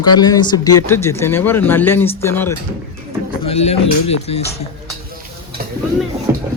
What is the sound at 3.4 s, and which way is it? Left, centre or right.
Speech, centre.